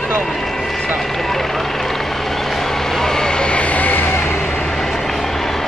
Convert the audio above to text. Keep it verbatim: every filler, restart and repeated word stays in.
Filming. Stop.